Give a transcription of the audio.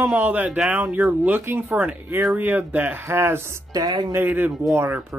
All that down, you're looking for an area that has stagnated water.